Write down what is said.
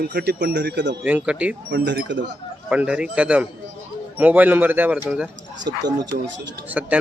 Venkati Pandhari Kadam. Venkati Pandhari Kadam. Pandhari Kadam. Mobile number द्या बरं तुमचा. 9764. 97.